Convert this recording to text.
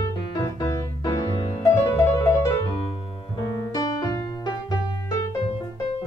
(no speech)